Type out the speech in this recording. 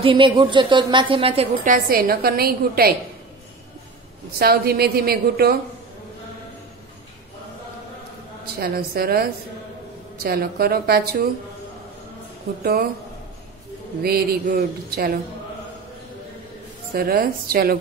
ધીમે ઘૂંટજો તો જ માથે માથે ઘૂંટાશે, નકર નહીં ઘૂંટાય. સાવ ધીમે ધીમે ઘૂંટો. ચાલો સરસ. ચાલો કરો પાછું, ઘૂંટો. Very good. ચાલો સરસ. ચાલો.